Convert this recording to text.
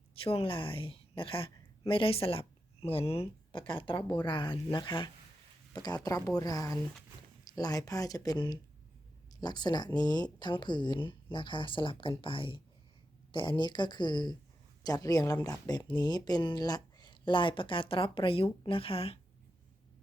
ช่วงลายนะคะ ไม่ได้สลับเหมือนปากกาตรับโบราณนะคะ ปากกาตรับโบราณ ลายผ้าจะเป็น ลักษณะนี้ทั้งผืนนะคะ สลับกันไป แต่อันนี้ก็คือจัดเรียงลำดับแบบนี้เป็น ลายปากกาตรับประยุกต์นะคะ